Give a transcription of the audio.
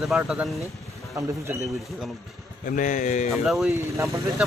12টা জানিনি, আমরা পুলিশের লেগে বেরিয়েছি এখন অব্দি। এমনি আমরা ওই নাম্বার প্লেটটা।